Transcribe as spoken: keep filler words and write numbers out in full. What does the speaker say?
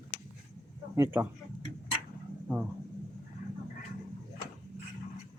Ito. Oh.